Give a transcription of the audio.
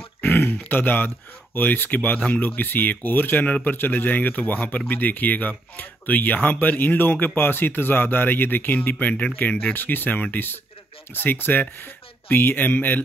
तादाद। और इसके बाद हम लोग किसी एक और चैनल पर चले जाएंगे तो वहाँ पर भी देखिएगा। तो यहाँ पर इन लोगों के पास ही तज़ाद आ रहा है। ये देखिए, इंडिपेंडेंट कैंडिडेट्स की 76 है, PML।